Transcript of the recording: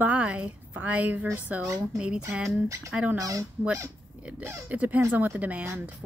Buy 5 or so, maybe 10. I don't know what, it depends on what the demand